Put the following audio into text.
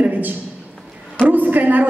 Русская народная.